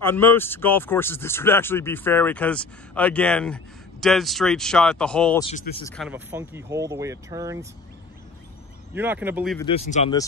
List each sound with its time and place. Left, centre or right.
0.0 s speech: centre
5.4 s speech: centre
5.9 s speech: centre
8.9 s speech: centre
9.6 s speech: centre